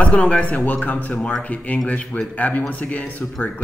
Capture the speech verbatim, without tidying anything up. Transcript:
What's going on, guys, and welcome to Maraki English with Abby once again. Super.